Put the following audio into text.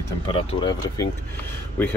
Temperature, everything. We have.